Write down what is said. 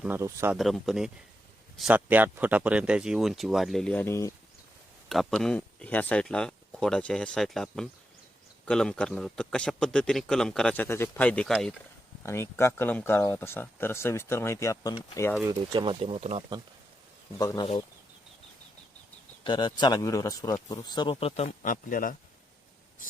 करणार आहोत. साधारणपणे 7 ते 8 फुटापर्यंत याची उंची वाढलेली आणि आपण ह्या साईडला, खोडाच्या ह्या साईडला आपण कलम करणार आहोत. तर कशा पद्धतीने कलम करायचा, त्याचे फायदे काय आहेत आणि का कलम करावा तसा, तर सविस्तर माहिती आपण या व्हिडिओच्या माध्यमातून आपण बघणार आहोत. तर चला, व्हिडिओला सुरुवात करू. सर्वप्रथम आपल्याला